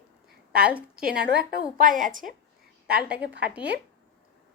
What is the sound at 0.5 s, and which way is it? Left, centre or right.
Speech, centre.